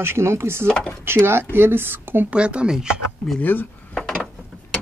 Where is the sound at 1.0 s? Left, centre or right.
Right.